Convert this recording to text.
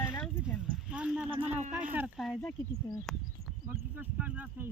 अण्णाला म्हणावं काय करताय, जा की तिथं. बघ की कसं काय जातंय.